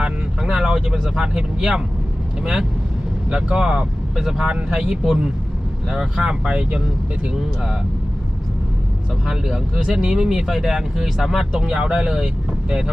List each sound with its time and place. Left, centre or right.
0.0 s vehicle: centre
2.4 s speech: centre
9.2 s speech: centre
11.6 s speech: right